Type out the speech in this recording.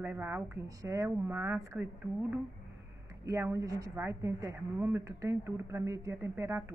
Leva álcool em gel, máscara e tudo. E aonde a gente vai tem termômetro, tem tudo para medir a temperatura.